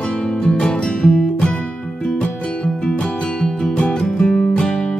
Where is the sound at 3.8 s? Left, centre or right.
Left.